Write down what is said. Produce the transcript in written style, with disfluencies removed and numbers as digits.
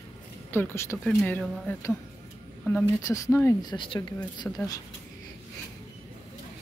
Только что примерила эту. Она мне тесна и не застегивается даже.